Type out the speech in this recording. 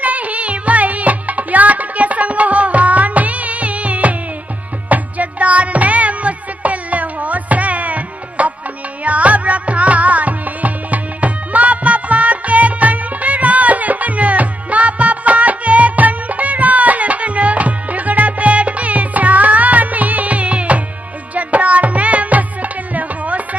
नहीं भाई, याद के संग हो हानि। इज्जतदार ने मुश्किल हो से अपनी आप रखानी। माँ पापा के कंट्रोल बिन, माँ पापा के कंट्रोल बिन बिगड़ा बेटी शानी। इज्जतदार ने मुश्किल हो से।